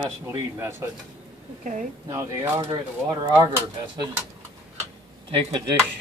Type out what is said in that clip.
Gasoline method. Okay. Now the agar, the water agar method, take a dish.